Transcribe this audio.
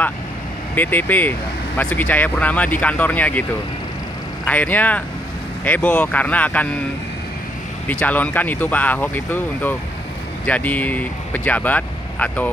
BTP Basuki Tjahaja Purnama di kantornya gitu. Akhirnya heboh karena akan dicalonkan itu Pak Ahok itu untuk jadi pejabat atau